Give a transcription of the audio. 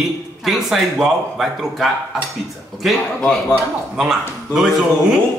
Quem sair igual vai trocar as pizzas, ok? Bora, bora. Tá bom. Vamos lá. 2 ou 1.